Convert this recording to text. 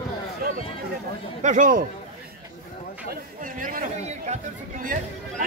Perro.